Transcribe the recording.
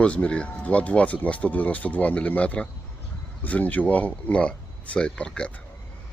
Розмірі 220 на 192 мм. Зверніть увагу на цей паркет.